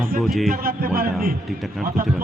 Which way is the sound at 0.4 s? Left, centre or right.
Right.